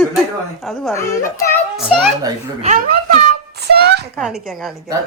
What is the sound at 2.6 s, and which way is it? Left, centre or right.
Speech, right.